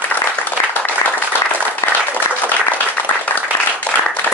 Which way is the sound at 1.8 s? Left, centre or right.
Left.